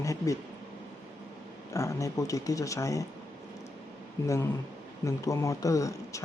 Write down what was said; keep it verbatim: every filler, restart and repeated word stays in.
H-bridge ในโปรเจกต์ที่จะใช้ หนึ่ง หนึ่งตัวมอเตอร์